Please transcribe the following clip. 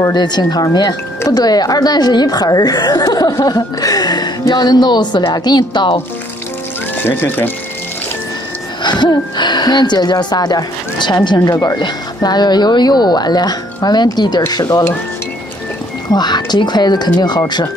的清汤面，不对，二蛋是一盆儿，要的弄死了，给你倒。行行行。面节节撒点，全凭这个了。辣椒油又完了，外面滴滴吃多了。哇，这筷子肯定好吃。